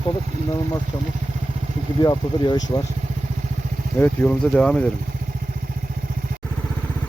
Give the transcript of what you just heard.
Ortalık inanılmaz çamur. Çünkü bir haftadır yağış var. Evet, yolumuza devam edelim.